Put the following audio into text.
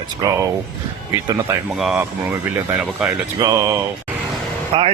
Let's go. Ito na tayo, mga kabro, bibili na tayo ng pagkain. Let's go. Ay!